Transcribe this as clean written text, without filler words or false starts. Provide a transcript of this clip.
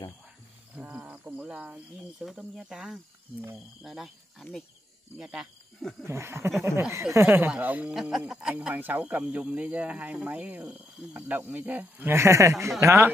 Cũng là gìn giữ tâm Nha Trang. Là đây, ăn đi Nha Trang. Ông anh Hoàng Sáu cầm dùng đi chứ, hai máy hoạt động đi chứ. Đó.